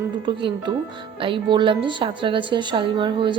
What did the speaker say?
দুটো কিন্তু এই বললাম যে সাঁতরাগাছি আর শালিমার হয়ে।